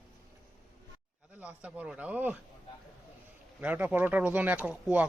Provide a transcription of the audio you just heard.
লস্তা পরোটা, ও 11টা পরোটার ওজন এক পোয়া।